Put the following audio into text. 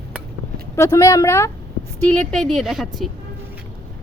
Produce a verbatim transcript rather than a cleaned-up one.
প্রথমে আমরা স্টিলেরটাই দিয়ে দেখাচ্ছি।